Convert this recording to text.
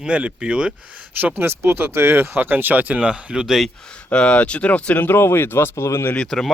Не ліпили, щоб не спутати окончательно людей. Чотирьохциліндровий, 2,5 літри.